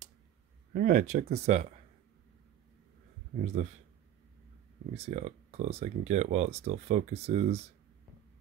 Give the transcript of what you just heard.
All right, check this out. Let me see how close I can get while it still focuses.